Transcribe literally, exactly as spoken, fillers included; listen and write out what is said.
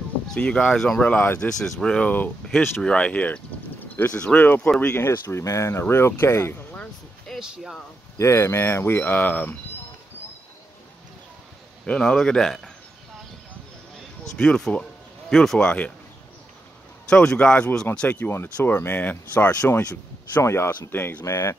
See, you guys don't realize this is real history right here. This is real Puerto Rican history, man. A real cave. About to learn some ish, y'all. Yeah, man. We, um, you know, look at that. It's beautiful, beautiful out here. Told you guys we was gonna take you on the tour, man. Start showing you, showing y'all some things, man.